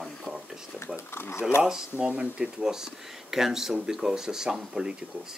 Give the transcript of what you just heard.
Orchestra, but in the last moment it was cancelled because of some political